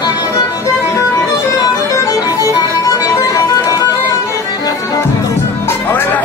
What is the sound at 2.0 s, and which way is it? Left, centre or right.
Music, left.